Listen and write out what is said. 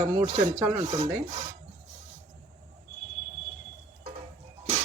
3 చెంచాలు ఉంటుంది.